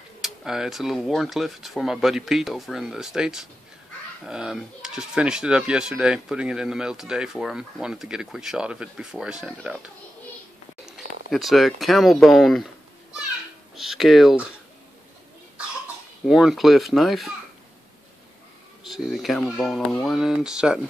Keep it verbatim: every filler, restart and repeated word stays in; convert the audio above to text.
Uh, it's a little Wharncliffe. It's for my buddy Pete over in the States. Um, just finished it up yesterday, putting it in the mail today for him. Wanted to get a quick shot of it before I send it out. It's a camel bone scaled Wharncliffe knife. See the camel bone on one end, satin.